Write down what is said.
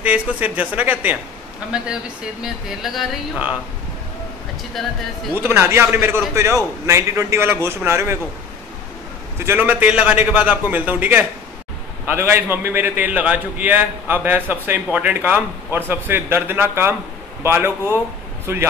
इसको सिर झसना कहते हैं। अब मैं तेरे अभी सिर में तेल लगा रही हूँ। हाँ। अच्छी तरह तेरे सिर भूत बना दिया आपने मेरे को, रुकते जाओ, 90-20 वाला गोश्त बना रहे हो मेरे को। तो चलो मैं तेल लगाने के बाद आपको मिलता हूँ, ठीक है। हाँ तो गाइस मम्मी मेरे तेल लगा चुकी है। अब है सबसे इम्पोर्टेंट काम और सबसे दर्दनाक काम, बालों को सुलझा।